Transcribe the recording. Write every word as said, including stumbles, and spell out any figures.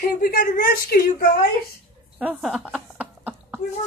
Okay, we gotta rescue you guys. We were.